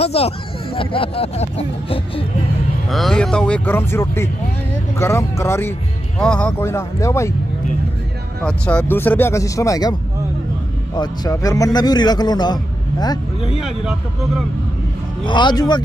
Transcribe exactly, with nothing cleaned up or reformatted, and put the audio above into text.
सा। ये तो एक गरम सी रोटी, गरम करारी। हाँ हाँ कोई ना, ले भाई। अच्छा दूसरे ब्याह का सिस्टम है क्या? अच्छा फिर मन्ना भी उरी रख लो ना। हैं? यही आज रात का प्रोग्राम। आज हुआ।